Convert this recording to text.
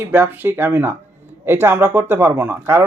ব্যবসায়িক আমি না, এটা আমরা করতে পারবো না। কারণ।